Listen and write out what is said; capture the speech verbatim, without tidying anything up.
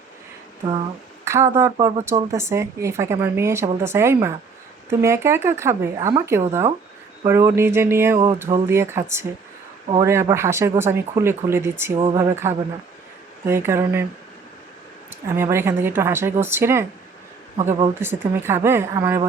তো খাওয়া দাওয়ার পর্ব চলতেছে। এই ফাঁকে আমার মেয়ে এসে বলতেছে, এই মা তুমি একা একা খাবে, আমাকেও দাও। পরে ও নিজে নিয়ে ও ঝোল দিয়ে খাচ্ছে। ওরে আবার হাঁসের গোস আমি খুলে খুলে দিচ্ছি, ও ওভাবে খাবে না। তো এই কারণে আমি আবার এখান থেকে একটু হাঁসের গোস ছিঁড়ে ওকে বলতেছি তুমি খাবে, আমার।